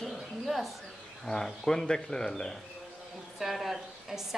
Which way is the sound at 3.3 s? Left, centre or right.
Centre.